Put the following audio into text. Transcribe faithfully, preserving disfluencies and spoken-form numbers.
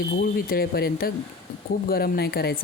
गूळ वितळेपर्यंत खूप गरम नाही करायचं.